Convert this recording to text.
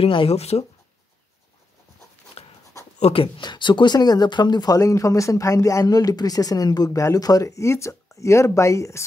I hope so. Okay, so question के भन्छ, from the following information find the annual depreciation and book value for each year by.